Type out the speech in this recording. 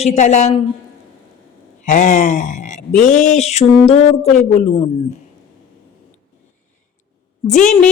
শীতলাং। হ্যাঁ, বেশ সুন্দর করে বলুন। যে।